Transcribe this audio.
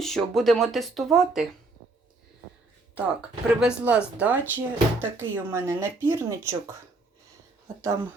Що, будемо тестувати? Так, привезла з дачі такий у мене напірничок, а там.